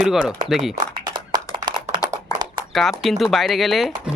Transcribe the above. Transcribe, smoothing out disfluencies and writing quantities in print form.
শুরু করো দেখি। কাপ কিন্তু বাইরে গেলে।